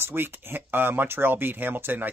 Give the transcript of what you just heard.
Week, Montreal beat Hamilton. I